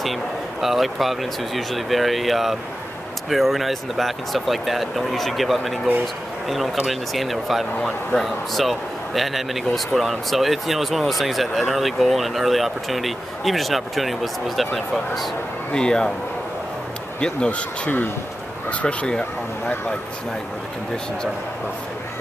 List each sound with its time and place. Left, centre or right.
0.0 s speech: centre
15.7 s speech: centre
17.2 s speech: centre